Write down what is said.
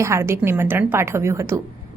હાર્દિક નિમંત્રણ પાઠવ્યું હતું.